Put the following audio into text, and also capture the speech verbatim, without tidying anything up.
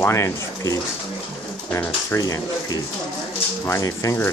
One inch piece than a three inch piece. My finger.